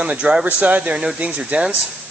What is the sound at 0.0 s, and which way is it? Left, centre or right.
Speech, right.